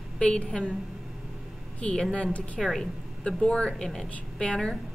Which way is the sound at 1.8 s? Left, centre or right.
Centre.